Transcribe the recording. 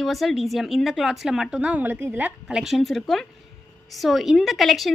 USL DCM இந்த கிளாத்ஸில் மட்டும்தான் உங்களுக்கு இதில் கலெக்ஷன்ஸ் இருக்கும். ஸோ இந்த கலெக்ஷன்.